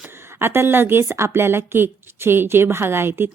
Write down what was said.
आता लगेच आपल्याला केकचे जे भाग आहे ते.